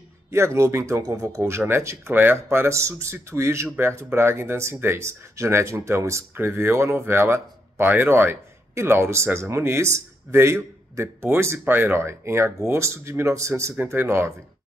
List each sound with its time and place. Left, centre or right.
0.3 s speech: right
1.0 s speech: right
1.4 s speech: right
6.3 s speech: right